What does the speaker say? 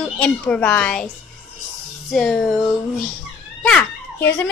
Improvise. So, yeah, here's a